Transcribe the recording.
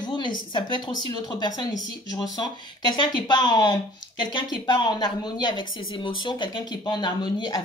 Vous, mais ça peut être aussi l'autre personne ici, je ressens. Quelqu'un qui est pas en harmonie avec ses émotions, quelqu'un qui est pas en harmonie.